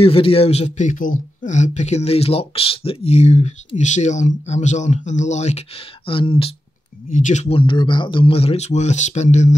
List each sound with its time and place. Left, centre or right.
0.0 s a man's voice: left